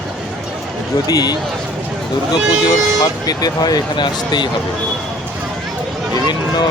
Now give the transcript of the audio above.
যদি দুর্গাপুজোর স্বাদ পেতে হয় এখানে আসতেই হবে। বিভিন্ন